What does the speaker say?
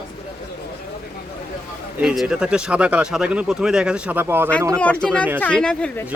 এই যে এটা থাকছে সাদা কালার, সাদা কিন্তু প্রথমে দেখা যাচ্ছে সাদা পাওয়া যায় না, অনেক কষ্ট করে নিয়ে আসি।